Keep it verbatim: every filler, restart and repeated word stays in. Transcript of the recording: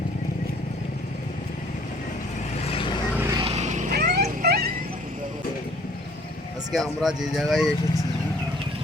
আজকে আমরা যে জায়গায় এসেছি।